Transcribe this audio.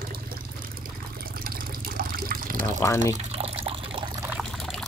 Mga kaani.